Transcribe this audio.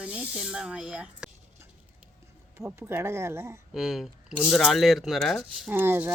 తిందామయ్యా. పప్పు కడగాల. ముందు రాళ్ళు ఏరుతున్నారా?